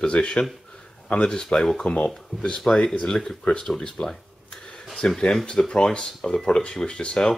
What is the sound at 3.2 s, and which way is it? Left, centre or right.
Speech, centre.